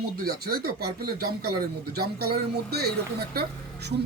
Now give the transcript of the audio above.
মধ্যে যাচ্ছে, তাই তো? পার্পেলের জাম কালারের মধ্যে, জাম কালারের মধ্যে এইরকম একটা সুন্দর।